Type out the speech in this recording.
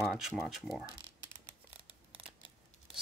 Much, much more.